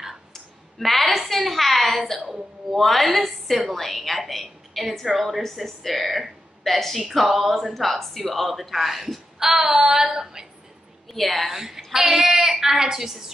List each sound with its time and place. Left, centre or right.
0.7 s a woman's voice: centre
7.7 s a woman's voice: centre; by 10.5 s right
11.1 s a woman's voice: centre
11.5 s speech: centre